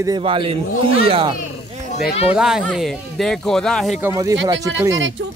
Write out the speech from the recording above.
De valentía, de coraje, de coraje, como dijo la Chiclín.